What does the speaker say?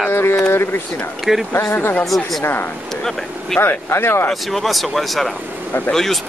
Ripristinato. Che ripristinato. È una cosa allucinante. Vabbè, quindi Vabbè, andiamo avanti. il prossimo passo quale sarà? Vabbè. Lo Ius.